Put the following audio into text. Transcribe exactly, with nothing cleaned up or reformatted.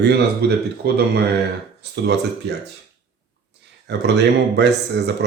Він у нас буде під кодом е, сто двадцять п'ять. Е, Продаємо без.